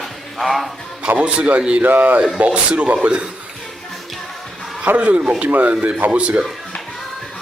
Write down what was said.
아. 바보스가 아니라 먹스로 바꿔야 돼. 하루 종일 먹기만 하는데 바보스가.